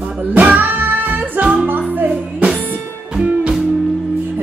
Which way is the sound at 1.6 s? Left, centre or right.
Right.